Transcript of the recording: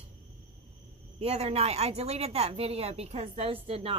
The other night, I deleted that video because those did not